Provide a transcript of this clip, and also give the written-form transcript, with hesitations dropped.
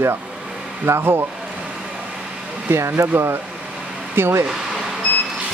然后点这个定位。